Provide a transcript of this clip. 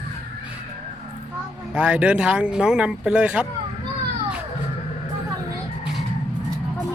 ไปเดินทางน้องนำไปเลยครับ ทางนี้